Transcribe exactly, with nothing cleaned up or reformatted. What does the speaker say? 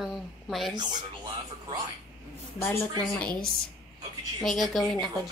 Ng mais. Balot ng mais. May gagawin ako.